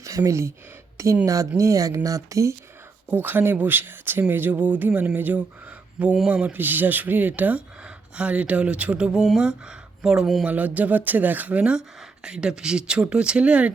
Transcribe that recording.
Family, তিন নাতনি এক নাতি। ওখানে বসে আছে মেজো বৌদি, মানে মেজো বৌমা, আমার পিসি শাশুড়ির এটা। আর এটা হলো ছোট বৌমা, বড় বৌমা লজ্জা পাচ্ছে, দেখাবে না। আর এটা পিসির ছোট ছেলে। আর।